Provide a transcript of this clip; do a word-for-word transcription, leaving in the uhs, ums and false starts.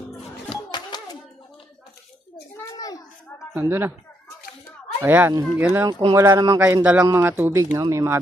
Nandun na. Ayan, yun lang kung wala naman kayong dalang mga tubig, no? May mga